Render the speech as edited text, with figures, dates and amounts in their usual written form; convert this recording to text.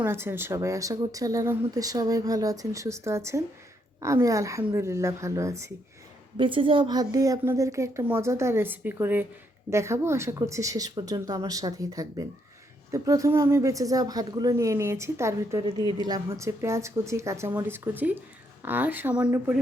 আছেন সবাই? আশা করছি আল্লাহর রহমতে সবাই ভালো আছেন, সুস্থ আছেন। আমি আলহামদুলিল্লাহ ভালো আছি। বেঁচে যাওয়া ভাত দিয়ে আপনাদেরকে একটা মজাদার রেসিপি করে দেখাবো। আশা করছি শেষ পর্যন্ত আমার সাথেই থাকবেন। তো প্রথমে আমি বেঁচে যাওয়া ভাতগুলো নিয়ে নিয়েছি, তার ভিতরে দিয়ে দিলাম হচ্ছে পেঁয়াজ কুচি, কাঁচামরিচ কুচি আর সামান্য পরিমাণ।